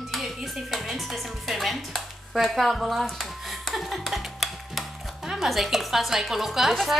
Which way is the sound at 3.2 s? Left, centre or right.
Centre.